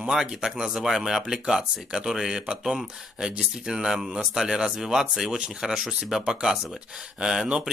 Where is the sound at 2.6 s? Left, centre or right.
Centre.